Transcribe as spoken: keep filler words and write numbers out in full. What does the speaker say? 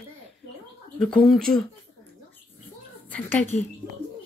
우리 공주 산딸기.